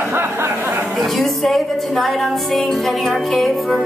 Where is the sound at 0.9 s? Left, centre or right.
Centre.